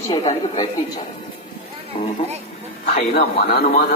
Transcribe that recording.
చేయడానికి ప్రయత్నించారు. అయినా మన అనుమానం.